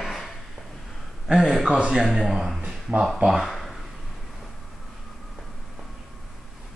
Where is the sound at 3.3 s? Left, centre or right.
Centre.